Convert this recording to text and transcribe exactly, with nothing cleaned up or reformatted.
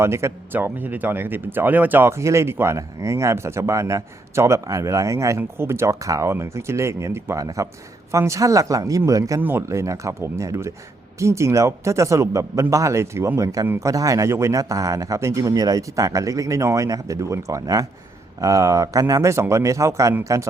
นี้ก็จอไม่ใช่จอ negative เป็นจอเรียกว่าจอเครื่องคิดเลขดีกว่านะง่ายๆภาษาชาวบ้านนะจอแบบอ่านเวลาง่ายๆทั้งคู่เป็นจอขาวเหมือนเครื่องคิดเลขอย่างนี้ดีกว่านะครับฟังก์ชันหลักๆนี่เหมือนกันหมดเลยนะครับผมเนี่ยดูสิจริงๆแล้วถ้าจะสรุปแบบบ้านๆเลยถือว่าเหมือนกันก็ได้นะยกเว้นหน้าตานะครับแต่จริงๆมันมีอะไรที่ต่างกันเล็กๆน้อยๆนะครับเดี๋ยวดูกันก่อนนะ กันน้ำได้ สองร้อย เมตรเท่ากันกัน